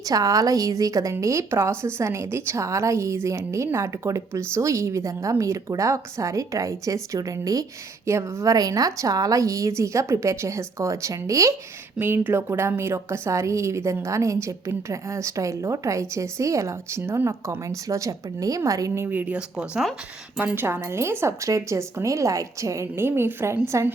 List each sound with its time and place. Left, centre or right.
0.0 s a woman's voice: right
8.0 s a woman's voice: right
11.9 s a woman's voice: right
19.0 s speech: right
20.4 s a woman's voice: right